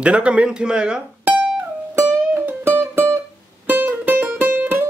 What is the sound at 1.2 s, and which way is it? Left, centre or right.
Music, right.